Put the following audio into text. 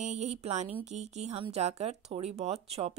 यही प्लानिंग की कि हम जाकर थोड़ी बहुत शॉपिंग।